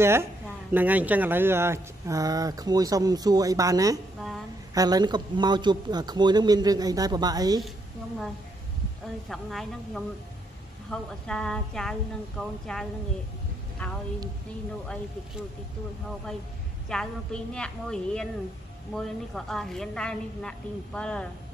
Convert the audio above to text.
ហ្នឹងហើយអញ្ចឹងឥឡូវក្មួយសុំសួរអីបានណា? បាន។ ហើយឥឡូវនេះក៏មកជួបក្មួយហ្នឹងមានរឿងអីដែរពិបាកអី? ខ្ញុំអើយសប្ងៃហ្នឹងខ្ញុំហូបអាសាចៅនិងកូនចៅហ្នឹងគេឲ្យនេះនោះអីតិចតួចតិចតួចហូបហើយចៅនឹងពីរនាក់មួយរៀនមួយនេះក៏អស់រៀនដែរនេះថ្នាក់ទី7។